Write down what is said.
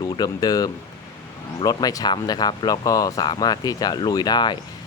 ดูเดิมๆรถไม่ช้ำนะครับ แล้วก็สามารถที่จะลุยได้